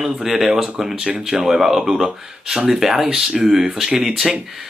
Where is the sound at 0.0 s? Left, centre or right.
Centre.